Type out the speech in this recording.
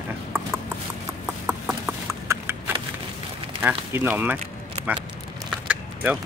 อ่ะกินหนมไหมมา เร็ว